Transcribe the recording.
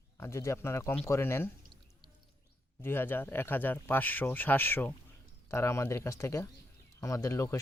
আর যদি আপনারা কম করে নেন 2000, 1000, 500, 700, তারা আমাদের কাছ থেকে আমাদের লোকেশন।